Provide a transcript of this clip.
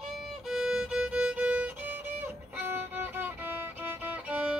(no speech)